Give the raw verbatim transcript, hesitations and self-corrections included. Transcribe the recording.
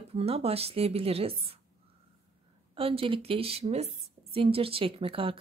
Yapımına başlayabiliriz. Öncelikle işimiz zincir çekmek arkadaşlar.